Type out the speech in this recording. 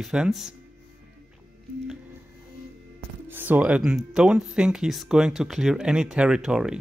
Defense. So I don't think he's going to clear any territory.